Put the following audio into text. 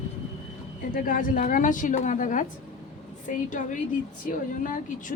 এটা গাছ লাগানো ছিল গাঁদা গাছ, সেই টবেই দিচ্ছি, ওই জন্য আর কিছু।